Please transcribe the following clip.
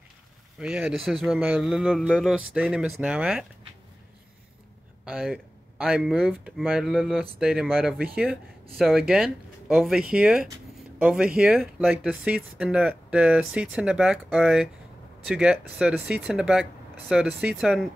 But yeah, this is where my little stadium is now at. I moved my little stadium right over here. So again, over here, like the seats in the back are to get, so the seats in the back, so the seats on.